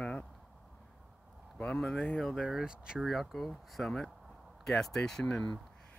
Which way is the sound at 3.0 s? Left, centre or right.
Centre.